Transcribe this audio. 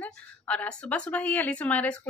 और आज सुबह सुबह ही अली सुमायरा स्कूल।